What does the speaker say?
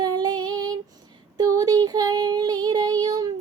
துதிகள் நிறையும்.